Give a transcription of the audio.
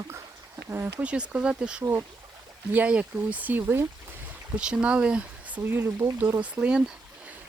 Хочу сказати, що я, як і усі ви, починали свою любов до рослин.